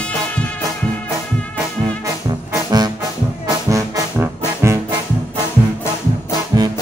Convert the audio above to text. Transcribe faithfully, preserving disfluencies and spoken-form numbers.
(no speech)